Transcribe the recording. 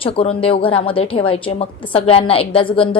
करून देवघरामध्ये ठेवायचे. मग सगळ्यांना एकदाच गंध.